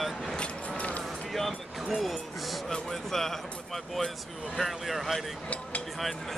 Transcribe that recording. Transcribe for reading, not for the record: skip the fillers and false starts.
Be on the cools with my boys who apparently are hiding behind.